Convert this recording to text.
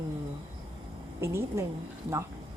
ไปนิดนึงเนาะ